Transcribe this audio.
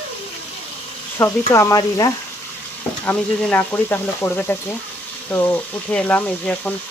সবই তো আমারই না, আমি যদি না করি তাহলে করবেটা কে? তো উঠে এলাম, এই যে এখন।